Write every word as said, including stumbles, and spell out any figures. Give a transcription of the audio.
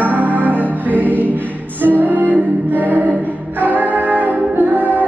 I pretend that I'm not.